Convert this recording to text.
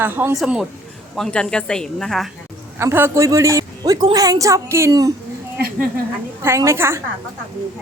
ห้องสมุดวังจันทร์เกษมนะคะอำเภอกุยบุรี อุ้ยกุ้งแห้งชอบกิน แพงไหมคะ เขาตักมือ